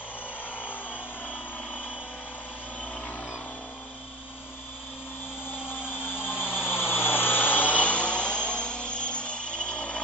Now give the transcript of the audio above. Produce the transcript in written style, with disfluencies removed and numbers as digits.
(no speech)